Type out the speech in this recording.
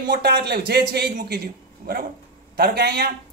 મોટા એટલે જે છે એ જ મૂકી દો, બરાબર? ધારો કે અહીંયા.